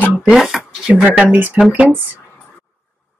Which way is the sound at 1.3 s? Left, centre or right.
Right.